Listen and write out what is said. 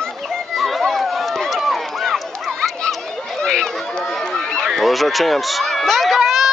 Well, there's our chance. Come on, girls!